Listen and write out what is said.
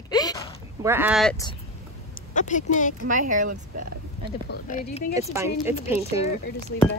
We're at a picnic. My hair looks bad. I had to pull it back. Hey, do you think I should It's fine. It's change into this painting. shirt or just leave it?